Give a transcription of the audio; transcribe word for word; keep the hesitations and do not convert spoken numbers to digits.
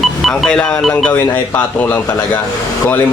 Ang kailangan lang gawin ay patong lang talaga. Kung halimbawa